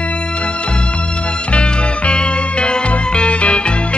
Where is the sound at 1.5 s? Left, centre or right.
Left.